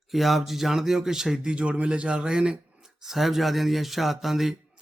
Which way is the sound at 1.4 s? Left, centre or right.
Right.